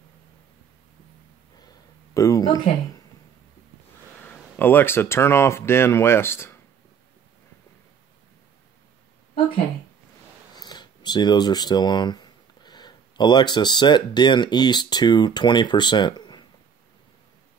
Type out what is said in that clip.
Boom. Okay. Alexa, turn off Den West. Okay. See, those are still on. Alexa, set Den East to 20%.